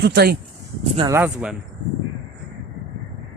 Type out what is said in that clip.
Tutaj znalazłem.